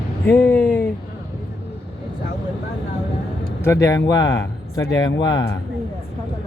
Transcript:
เฮ้ อ้าวนี่เขามีเสาเหมือนบ้านเราแล้ว แสดงว่า นี่ไงเขากำลัง